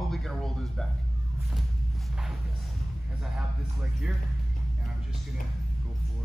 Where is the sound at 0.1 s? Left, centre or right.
Centre.